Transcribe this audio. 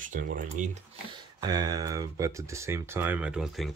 Understand what I mean? But at the same time, I don't think